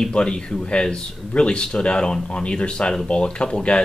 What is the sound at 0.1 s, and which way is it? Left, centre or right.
Speech, centre.